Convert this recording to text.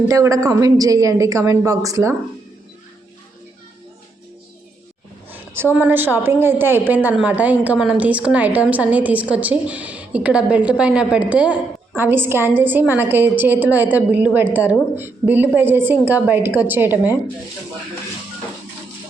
ఉంటే కూడా కామెంట్ చేయండి కామెంట్ బాక్స్లో. సో మన షాపింగ్ అయితే అయిపోయిందనమాట. ఇంకా మనం తీసుకున్న ఐటమ్స్ అన్నీ తీసుకొచ్చి ఇక్కడ బెల్ట్ పైన పెడితే అవి స్కాన్ చేసి మనకి చేతిలో అయితే బిల్లు పెడతారు. బిల్లు పే చేసి ఇంకా బయటకు వచ్చేయటమే.